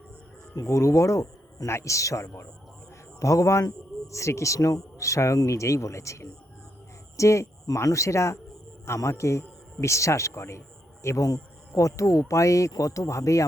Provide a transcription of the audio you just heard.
গুরু বড় না ঈশ্বর বড়? ভগবান শ্রীকৃষ্ণ স্বয়ং নিজেই বলেছেন যে মানুষেরা আমাকে বিশ্বাস করে এবং কত উপায়ে কতভাবে।